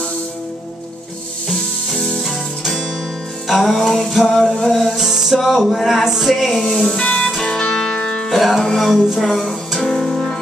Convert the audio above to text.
I'm part of a soul when I sing, but I don't know who from.